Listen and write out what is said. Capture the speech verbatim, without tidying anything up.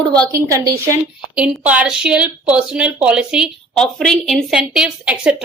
Working condition, impartial personnel policy, offering incentives, et cetera.